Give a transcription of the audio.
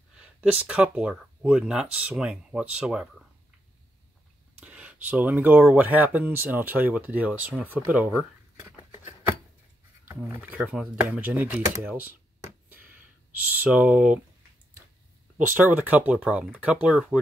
This coupler would not swing whatsoever. So let me go over what happens and I'll tell you what the deal is. So I'm going to flip it over. Be careful not to damage any details. So we'll start with the coupler problem. The coupler would